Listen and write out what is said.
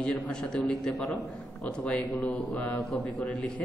নিজের ভাষাতেও লিখতে পারো অথবা এগুলো কপি করে লিখে।